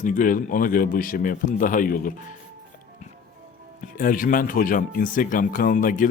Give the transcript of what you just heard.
Görelim. Ona göre bu işlemi yapın, daha iyi olur. Ercüment Hocam Instagram kanalına gelin.